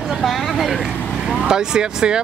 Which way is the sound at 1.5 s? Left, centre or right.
Centre.